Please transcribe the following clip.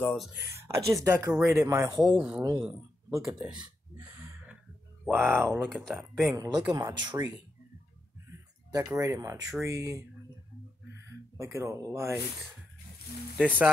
Goes. I just decorated my whole room. Look at this. Wow, look at that. Bing, look at my tree. Decorated my tree. Look at all the lights. This side.